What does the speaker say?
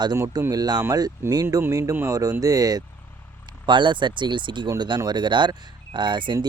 அது மட்டும் இல்லாமல் மீண்டும் மீண்டும் அவர் வந்து பல சர்ச்சைகள் சிக்கி கொண்டு தான் வருகிறார். செந்தி.